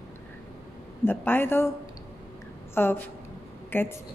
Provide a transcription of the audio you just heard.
The Battle of